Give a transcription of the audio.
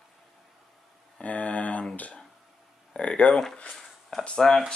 And there you go. That's that.